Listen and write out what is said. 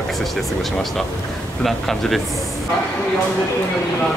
ックスして過ごしました。ってな感じです。